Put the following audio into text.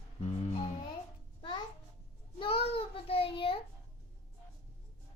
Evet. Bak. Ne oldu bu dayı?